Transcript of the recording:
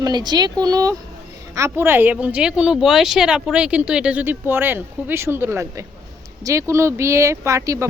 মানে যে কোনো আপুরাই এবং যে কোনো বয়সের আপুরাই কিন্তু এটা যদি পরেন খুবই সুন্দর লাগবে। যে কোনো বিয়ে পার্টি বা।